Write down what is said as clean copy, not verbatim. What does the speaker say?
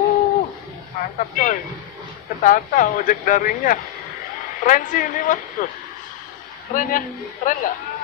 Mantap coy. Ketata ojek daringnya. Keren sih ini mah. Tuh. Keren ya, keren nggak?